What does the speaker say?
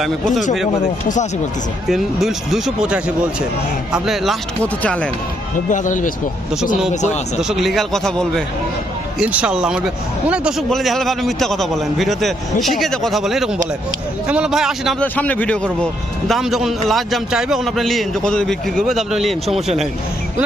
আমি প্রথমে ভিডিও করে 85 বলতেছে। 285 বলছে। আপনি লাস্ট কত চালেন? 90,000 হলে বেচবো। দর্শক 90, দর্শক লিগাল কথা বলবে ইনশাল্লাহ। আমার অনেক দর্শক বলে যে হ্যাঁ ভাই, আপনি মিথ্যা কথা বলেন, ভিডিওতে শিখে যে কথা বলেন এরকম বলে। আমি বললাম ভাই আসেন, আপনাদের সামনে ভিডিও করবো, দাম যখন লাস্ট দাম চাইবে তখন আপনি লিয়েন, যে কত দিয়ে বিক্রি করবে দামটা লিয়েন, সমস্যা নেই।